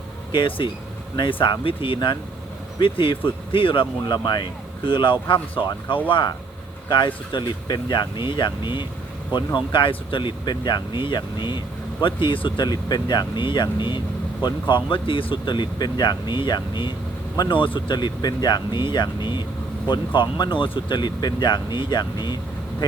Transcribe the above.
เกสิ ในสามวิธีนั้น วิธีฝึกที่ละมุนละไม คือเราพร่ำสอนเขาว่า กายสุจริตเป็นอย่างนี้อย่างนี้ ผลของกายสุจริตเป็นอย่างนี้อย่างนี้ วจีสุจริตเป็นอย่างนี้อย่างนี้ ผลของวจีสุจริตเป็นอย่างนี้อย่างนี้ มโนสุจริตเป็นอย่างนี้อย่างนี้ ผลของมโนสุจริตเป็นอย่างนี้อย่างนี้